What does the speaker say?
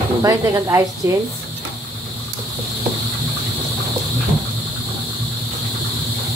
Pwede kag ice, James?